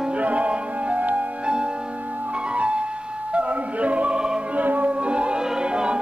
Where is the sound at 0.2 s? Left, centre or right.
Right.